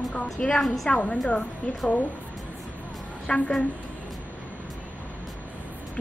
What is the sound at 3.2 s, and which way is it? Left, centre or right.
Speech, centre.